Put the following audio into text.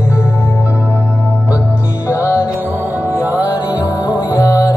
पक्की यारियों यारियों।